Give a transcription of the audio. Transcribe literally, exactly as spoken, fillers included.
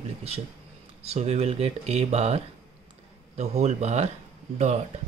Multiplication. So we will get A bar the whole bar dot.